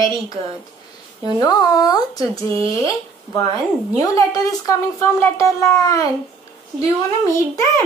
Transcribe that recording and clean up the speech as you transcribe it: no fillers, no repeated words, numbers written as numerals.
Very good. You know, today one new letter is coming from Letterland. Do you want to meet them?